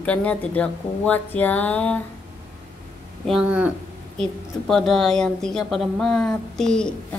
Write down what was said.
Ikannya tidak kuat ya. Yang itu pada yang tiga pada mati.